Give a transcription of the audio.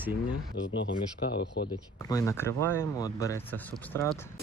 Насіння з одного мішка виходить. Ми накриваємо, от береться субстрат.